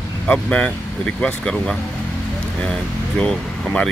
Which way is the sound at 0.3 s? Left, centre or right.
Centre.